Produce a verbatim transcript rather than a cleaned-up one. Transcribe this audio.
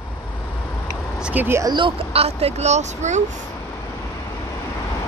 Just give you a look at the gloss roof.